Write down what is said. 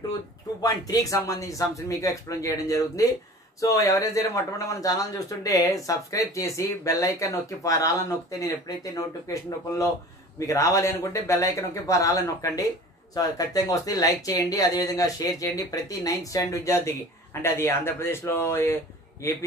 2.3కి సంబంధించిన సమస్యలు మీకు ఎక్స్ప్లెయిన్ చేయడం జరుగుతుంది. సో ఎవరైనా సరే మొట్టమొదటి మన ఛానల్ చూస్తుంటే సబ్స్క్రైబ్ చేసి బెల్ ఐకాన్ నొక్కి ఫారాలని నొక్కితే నేను ఎప్పుడైతే నోటిఫికేషన్ రూపంలో మీకు రావాలి అనుకుంటే బెల్ ఐకాన్ నొక్కి ఫారాలని నొక్కండి. సో ఖచ్చితంగా వస్తే లైక్ చేయండి, అదేవిధంగా షేర్ చేయండి. ప్రతి 9th standard విద్యార్థికి, అంటే అది ఆంధ్రప్రదేశ్లో ఏపీ.